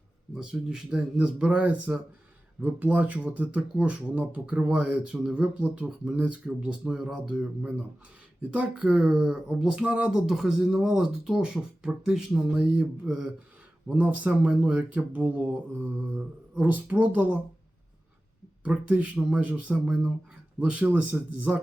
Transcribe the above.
На сьогоднішній день не збирається виплачувати також, вона покриває цю невиплату Хмельницькою обласною радою майна. І так, обласна рада дохазяйнувалась до того, що практично вона все майно, яке було, розпродала, практично майже все майно, лишилося за.